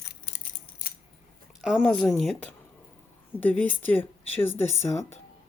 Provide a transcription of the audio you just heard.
Амазоніт 260.